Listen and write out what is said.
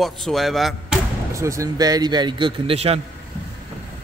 Whatsoever. So it's in very, very good condition.